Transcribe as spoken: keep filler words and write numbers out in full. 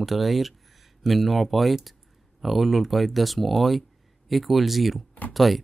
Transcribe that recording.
متغير من نوع بايت، أقول له البايت ده اسمه i equal zero. طيب.